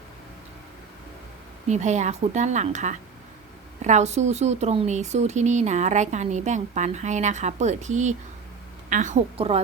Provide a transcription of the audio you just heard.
มีพญาครุฑด้านหลังค่ะ เราสู้สู้ตรงนี้สู้ที่นี่นะ รายการนี้แบ่งปันให้นะคะ เปิดที่ อ่ะ600